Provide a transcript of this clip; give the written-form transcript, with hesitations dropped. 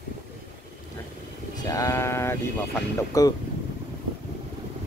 Sẽ đi vào phần động cơ.